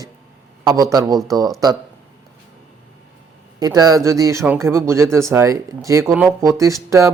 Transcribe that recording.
আবতার বলতো। অর্থাৎ এটা যদি সংক্ষেপে বুঝাতে চাই, যে কোনো প্রতিষ্ঠা।